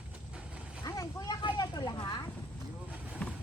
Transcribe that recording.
Ayan, kuya, kaya to lahat?